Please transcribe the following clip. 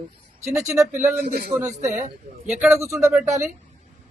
చిన్న చిన్న పిల్లలను తీసుకొని వస్తే ఎక్కడ కూర్చుండబెట్టాలి?